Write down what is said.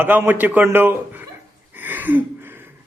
ಮಗ ಮುಚ್ಚಿಕೊಂಡು.